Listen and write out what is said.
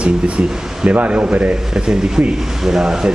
Sintesi le varie opere presenti qui nella sede.